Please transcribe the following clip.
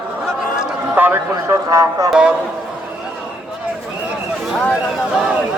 তারেক পরিষদ ঢাকা দল।